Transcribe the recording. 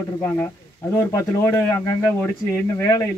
போட்டிருப்பாங்க. அது ஒரு 10 லோடு அங்கங்கே ஒடிச்சு இன்னும் வேலை.